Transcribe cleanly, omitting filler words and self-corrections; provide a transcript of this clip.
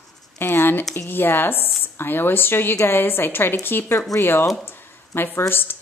And yes, I always show you guys, I try to keep it real. My first